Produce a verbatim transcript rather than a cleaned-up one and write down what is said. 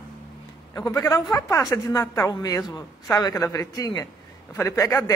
Eu comprei aquela uva passa de Natal mesmo, sabe aquela pretinha? Eu falei, pega dez.